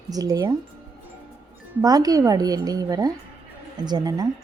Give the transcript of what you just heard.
ಜಿಲ್ಲೆಯ ಬಾಗೇವಾಡಿಯಲ್ಲಿ ಇವರ ಜನನ.